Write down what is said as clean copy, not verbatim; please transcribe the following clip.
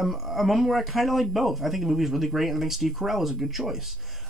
A moment where I kind of like both. I think the movie is really great, and I think Steve Carell is a good choice.